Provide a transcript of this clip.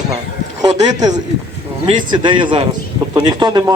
Ходити в місці, де є зараз. Тобто ніхто не має.